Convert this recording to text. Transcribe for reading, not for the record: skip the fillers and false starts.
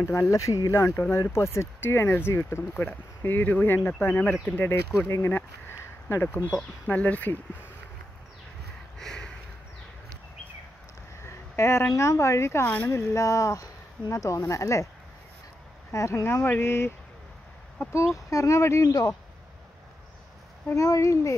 നല്ല ഫീലാണ് കേട്ടോ, നല്ലൊരു പോസിറ്റീവ് എനർജി കിട്ടും നമുക്കിവിടെ. ഈ ഒരു എണ്ണപ്പന മരത്തിന്റെ ഇടയിൽ കൂടെ ഇങ്ങനെ നടക്കുമ്പോൾ നല്ലൊരു ഫീൽ. ഇറങ്ങാൻ വഴി കാണുന്നില്ല എന്നാ തോന്നണേ അല്ലേ? ഇറങ്ങാൻ വഴി, അപ്പോ ഇറങ്ങാൻ വഴിയുണ്ടോ? ഇറങ്ങാൻ വഴിയില്ലേ?